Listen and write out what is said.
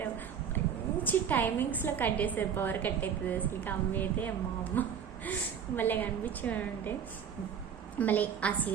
మంచి టైమింగ్స్లో కట్ చేస్తారు, పవర్ కట్ అవుతుంది అసలు. అమ్మ అయితే అమ్మ అమ్మ మళ్ళీ కనిపించి ఉంటే మళ్ళీ ఆ.